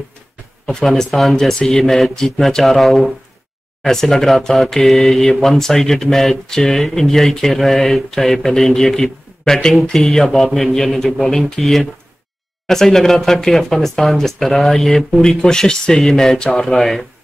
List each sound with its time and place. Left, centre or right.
0.7 s a man's voice: centre